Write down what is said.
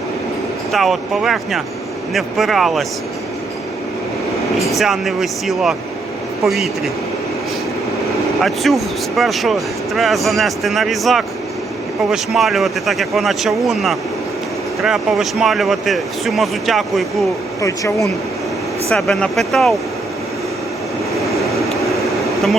Та от поверхня не впиралась і ця не висіла в повітрі. А цю спершу треба занести на різак і повишмалювати, так як вона чавунна. Треба повишмалювати всю мазутяку, яку той чавун в себе напитав. Тому